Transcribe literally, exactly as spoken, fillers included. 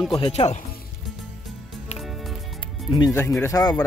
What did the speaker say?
Han cosechado. Mientras ingresaba para